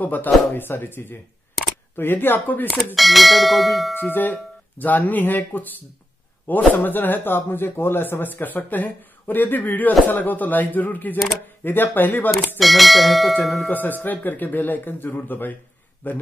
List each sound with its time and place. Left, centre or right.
0.0 s speech: left
3.0 s speech: centre
3.9 s speech: left
12.5 s speech: centre
13.7 s speech: left